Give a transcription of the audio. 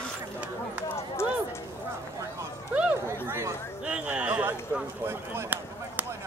Woo! Woo!